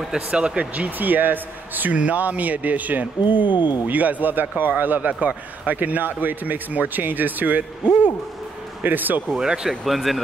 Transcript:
With the Celica GTS Tsunami Edition. Ooh, you guys love that car. I love that car. I cannot wait to make some more changes to it. Ooh, it is so cool. It actually like blends into